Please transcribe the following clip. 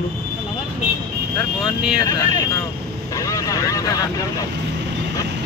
Sir phone नहीं है sir, बताओ।